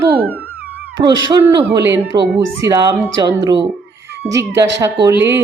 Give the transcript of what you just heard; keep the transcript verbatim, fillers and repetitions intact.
প্রসন্ন হলেন প্রভু শ্রীরামচন্দ্র। জিজ্ঞাসা করলেন।